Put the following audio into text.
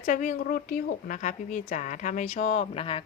จะวิ่งรูดที่ 6 นะคะ พี่ๆจ๋าถ้าไม่ชอบนะคะ